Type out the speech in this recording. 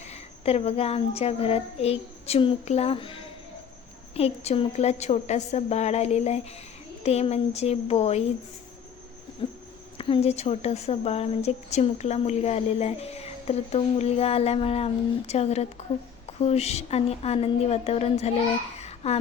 तर बघा, आमच्या घरात एक चिमुकला छोटासा बाळ आलेला आहे. ते म्हणजे बॉईज, म्हणजे छोटंसं बाळ, म्हणजे चिमुकला मुलगा आलेला आहे. तर तो मुलगा आल्यामुळे आमच्या घरात खूप खुश आणि आनंदी वातावरण झालेलं आहे.